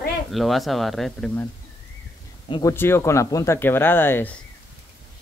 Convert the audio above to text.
Lo vas a barrer primero. Un cuchillo con la punta quebrada es.